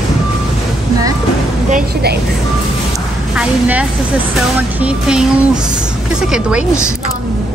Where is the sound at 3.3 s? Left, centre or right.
Centre.